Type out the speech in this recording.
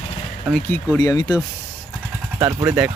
আমি কি করি, আমি তো তারপরে দেখো।